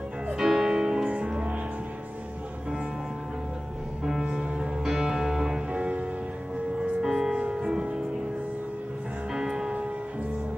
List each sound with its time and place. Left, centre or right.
0.3 s music: centre
4.0 s music: centre
6.8 s music: centre
9.3 s music: centre